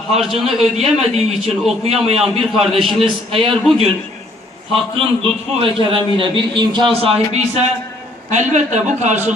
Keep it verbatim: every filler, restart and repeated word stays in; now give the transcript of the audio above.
Harcını ödeyemediği için okuyamayan bir kardeşiniz eğer bugün Hakk'ın lütfu ve keremiyle bir imkan sahibi ise elbette bu karşılığı.